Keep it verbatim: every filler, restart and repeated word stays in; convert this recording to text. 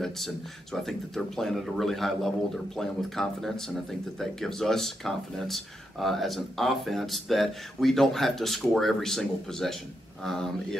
And so I think that they're playing at a really high level. They're playing with confidence, and I think that that gives us confidence uh, as an offense that we don't have to score every single possession. Um,